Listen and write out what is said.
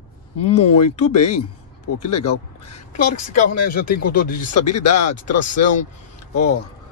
Muito bem. Pô, que legal. Claro que esse carro, né, já tem controle de estabilidade, tração, ó.